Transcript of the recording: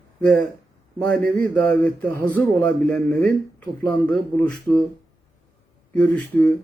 ve manevi davette hazır olabilenlerin toplandığı, buluştuğu, görüştüğü.